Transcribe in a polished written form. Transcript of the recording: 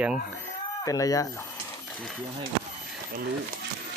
ยงเป็นระยะ เสียงให้กันรู้